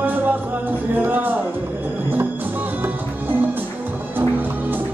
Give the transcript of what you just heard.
Nuevas ansiedades.